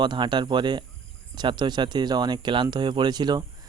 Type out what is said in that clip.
পথ হাঁটার পরে ছাত্রছাত্রীরা অনেক ক্লান্ত হয়ে পড়েছিল।